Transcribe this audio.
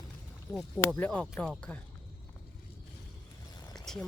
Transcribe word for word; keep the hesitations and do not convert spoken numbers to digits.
อวบๆและออกดอกค่ะ กระเทียม